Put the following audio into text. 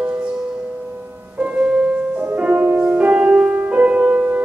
(no speech)